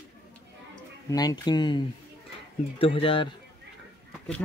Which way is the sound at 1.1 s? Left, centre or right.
Centre.